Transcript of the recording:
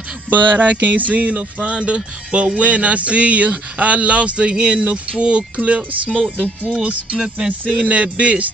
But I can't seem to find her. But when I see her, I lost her in the full clip, smoked the full spliff and seen that bitch.